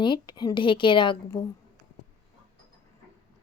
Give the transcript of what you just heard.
Minute ঢেকে রাখবো।